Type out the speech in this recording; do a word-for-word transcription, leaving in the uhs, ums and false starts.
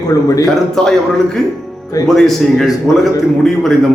கொள்ளும்படி கருத்தாய் அவர்களுக்கு உபதேசியுங்கள். உலகத்தின் முடிவு பரியந்தம்.